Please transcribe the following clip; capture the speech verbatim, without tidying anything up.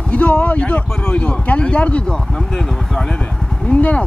ಇದು ಇದು ಇದು ಕ್ಯಾಲಿ ಯಾರ್ದು ಇದು? ನಮ್ದೇ ಇದು, ಹೊಸ ಹಳೇದೆ. ನಿಮ್ದೇನಾ?